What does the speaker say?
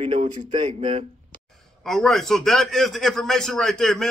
Me know what you think, man. All right, so that is the information right there, man.